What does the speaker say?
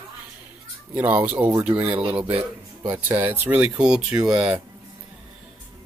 You know, I was overdoing it a little bit, but it's really cool to.